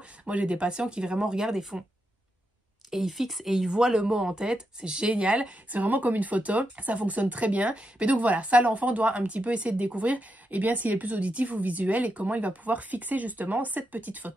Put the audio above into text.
Moi, j'ai des patients qui vraiment regardent et font. Et ils fixent et ils voient le mot en tête, c'est génial, c'est vraiment comme une photo, ça fonctionne très bien. Mais donc voilà, ça l'enfant doit un petit peu essayer de découvrir eh bien, s'il est plus auditif ou visuel et comment il va pouvoir fixer justement cette petite photo.